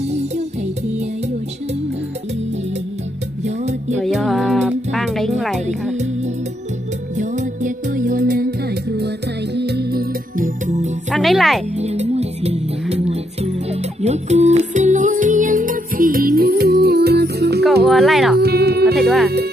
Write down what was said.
No yog Paj Nqeeb Lais nkawd. Paj Nqeeb Lais. Koj ua laij los? Thaij duab.